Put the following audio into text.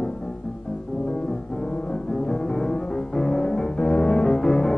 (no speech)